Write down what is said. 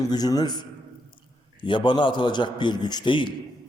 Gücümüz yabana atılacak bir güç değil.